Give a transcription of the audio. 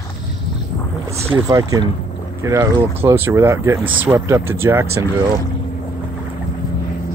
Let's see if I can get out a little closer without getting swept up to Jacksonville.